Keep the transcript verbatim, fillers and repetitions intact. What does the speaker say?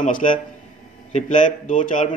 मसला है। रिप्लाई दो चार।